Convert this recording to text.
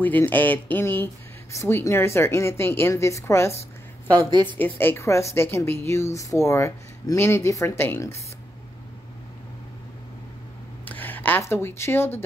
We didn't add any sweeteners or anything in this crust. So this is a crust that can be used for many different things. After we chill the